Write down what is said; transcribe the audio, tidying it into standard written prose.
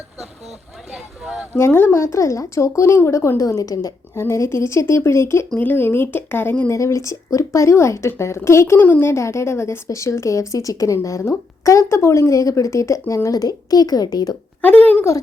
ഞങ്ങൾ മാത്രമല്ല, ചോക്കോനെയും കൂടെ കൊണ്ടുവന്നിട്ടുണ്ട്. ഞാൻ നേരെ തിരിച്ചെത്തിയപ്പോഴേക്ക് നിലു എണീറ്റ് കരഞ്ഞ് നിലവിളിച്ച് ഒരു പരുവായിട്ടുണ്ടായിരുന്നു. കേക്കിന് മുന്നേ ഡാഡയുടെ വക special KFC chicken ഉണ്ടായിരുന്നു. കനത്ത ബോളിംഗ് രേഖപ്പെടുത്തിയിട്ട് ഞങ്ങളിത് കേക്ക് കട്ട് ചെയ്തു. അത് കഴിഞ്ഞ് കുറച്ച്.